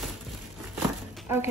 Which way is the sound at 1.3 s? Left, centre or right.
Centre.